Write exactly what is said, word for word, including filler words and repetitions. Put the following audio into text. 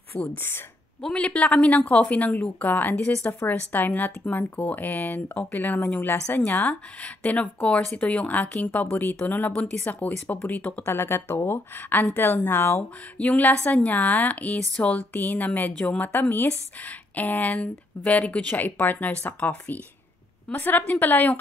Foods. Bumili pala kami ng coffee ng Luca and this is the first time na natikman ko and okay lang naman yung lasa niya. Then of course, ito yung aking paborito. Nung nabuntis ako is paborito ko talaga to until now. Yung lasa niya is salty na medyo matamis and very good siya i-partner sa coffee. Masarap din pala yung